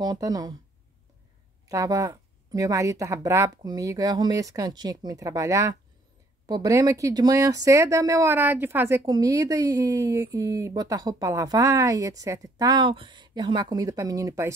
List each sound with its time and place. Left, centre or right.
0.0 s speech: centre
1.7 s speech: centre